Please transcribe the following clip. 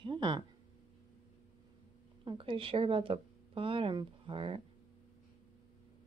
Yeah. Not quite sure about the bottom part.